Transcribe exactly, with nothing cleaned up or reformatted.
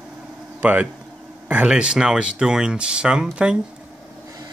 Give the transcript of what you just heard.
But at least now it's doing something.